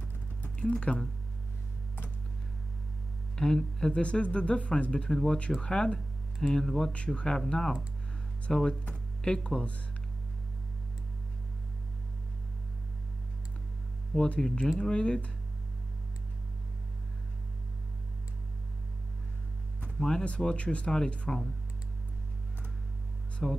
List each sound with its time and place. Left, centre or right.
0.4 s a sound: left
3.3 s speech: centre
5.9 s speech: centre
14.1 s speech: centre
20.0 s speech: centre
20.2 s speech: left
23.4 s speech: centre